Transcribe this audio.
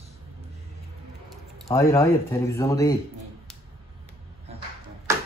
Hayır hayır, televizyonu değil. Ne? Ha, tamam.